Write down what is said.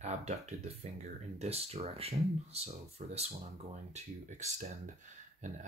Abducted the finger in this direction. So for this one, I'm going to extend and